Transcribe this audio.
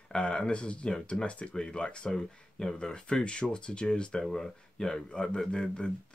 And this is, you know, domestically, like, so, you know, there were food shortages, there were, you know, the